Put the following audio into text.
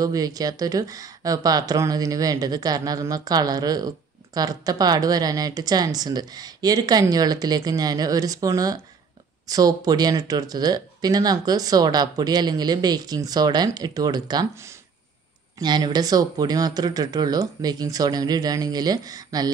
ഉപയോഗിക്കാത്തൊരു പാത്രമാണ് ഇതിന് വേണ്ടത്. കാരണം അതുമ്മ കളറ് കറുത്ത പാട് വരാനായിട്ട് ചാൻസ് ഉണ്ട്. ഈ ഒരു കഞ്ഞിവെള്ളത്തിലേക്ക് ഞാൻ ഒരു സ്പൂണ് സോപ്പ് പൊടിയാണ് ഇട്ട് കൊടുത്തത്. പിന്നെ നമുക്ക് സോഡാപ്പൊടി അല്ലെങ്കിൽ ബേക്കിംഗ് സോഡയും ഇട്ട് കൊടുക്കാം. ഞാനിവിടെ സോപ്പ് പൊടി മാത്രമേ ഇട്ടിട്ടുള്ളൂ. ബേക്കിംഗ് സോഡയും കൂടി ഇടുകയാണെങ്കിൽ നല്ല